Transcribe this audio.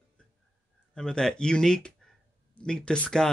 Remember that unique disguise.